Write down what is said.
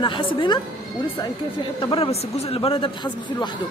أنا هحاسب هنا ولسه ايكيا في حتة بره، بس الجزء اللي بره ده بتحاسبوا فيه لوحده.